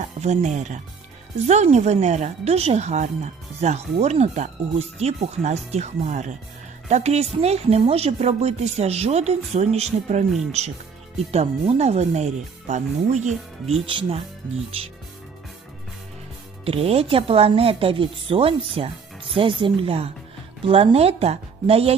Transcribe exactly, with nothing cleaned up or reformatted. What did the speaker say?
Венера. Зовні Венера дуже гарна, загорнута у густі пухнасті хмари. Та крізь них не може пробитися жоден сонячний промінчик, і тому на Венері панує вічна ніч. Третя планета від Сонця – це Земля. Планета, на якій